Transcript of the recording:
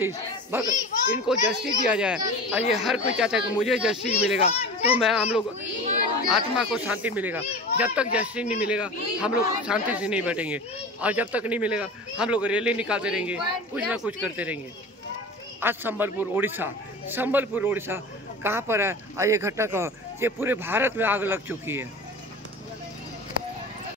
बस इनको जस्टिस दिया जाए। और ये हर कोई चाहता है कि मुझे जस्टिस मिलेगा तो मैं हम लोग आत्मा को शांति मिलेगा। जब तक जस्टिस नहीं मिलेगा हम लोग शांति से नहीं बैठेंगे, और जब तक नहीं मिलेगा हम लोग रैली निकालते रहेंगे, कुछ ना कुछ करते रहेंगे। आज संबलपुर उड़ीसा, संबलपुर उड़ीसा कहाँ पर है और ये घटना कहाँ, ये पूरे भारत में आग लग चुकी है।